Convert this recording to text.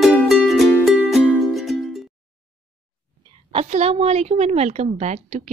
Assalamualaikum and welcome back to